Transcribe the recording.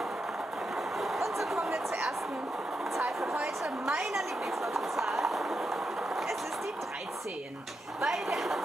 Und so kommen wir zur ersten Zahl für heute, meiner Lieblingslottozahl. Es ist die 13. Bei der